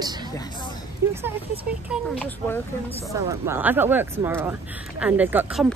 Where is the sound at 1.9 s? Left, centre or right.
Centre.